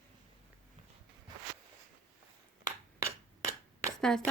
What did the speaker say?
İstersen.